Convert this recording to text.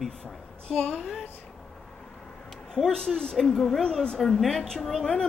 Be friends. What? Horses and gorillas are natural enemies.